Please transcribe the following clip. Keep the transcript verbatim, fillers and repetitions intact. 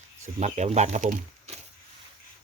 สุดมักแบบบ้านๆครับผม